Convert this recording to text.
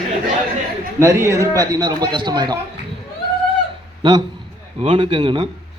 நிறைய எதிர்பார்த்தீங்கன்னா ரொம்ப கஷ்டமாயிடும். அண்ணா வணக்கங்கண்ணா.